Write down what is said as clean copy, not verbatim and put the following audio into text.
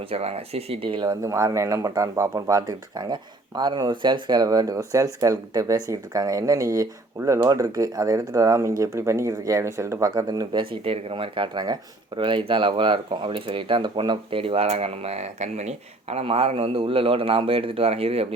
ஆரம்பிச்சிடுறாங்க. சிசிடிவியில் வந்து மாறன் என்ன பண்ணுறான்னு பார்ப்போம்னு பார்த்துக்கிட்டு இருக்காங்க. மாறன் ஒரு சேல்ஸ் கேர்ள்கிட்ட பேசிக்கிட்டு இருக்காங்க. என்ன நீ உள்ள லோடு இருக்குது, அதை எடுத்துகிட்டு வராமல் இங்கே எப்படி பண்ணிக்கிட்டு இருக்கே அப்படின்னு சொல்லிட்டு பக்கத்துல நின்று பேசிக்கிட்டே இருக்கிற மாதிரி காட்டுறாங்க. ஒருவேளை இதுதான் லவ்வராக இருக்கும் அப்படின்னு சொல்லிட்டு அந்த பொண்ணை தேடி வராங்க நம்ம கண்மணி. ஆனால் மாறன் வந்து உள்ள லோடை நான் போய் எடுத்துகிட்டு வரேன் இரு அப்படின்னு.